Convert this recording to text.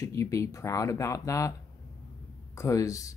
Should you be proud about that? Because